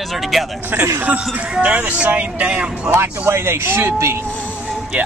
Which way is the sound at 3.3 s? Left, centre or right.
Right.